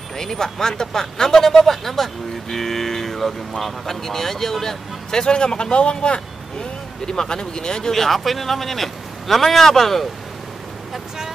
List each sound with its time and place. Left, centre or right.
0.2 s speech: centre
5.2 s speech: left
7.9 s speech: centre